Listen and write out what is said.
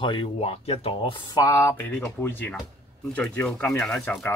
去畫一朵花俾呢個杯墊啦。咁最主要今日咧就教。